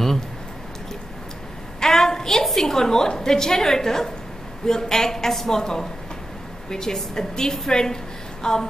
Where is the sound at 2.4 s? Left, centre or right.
Centre.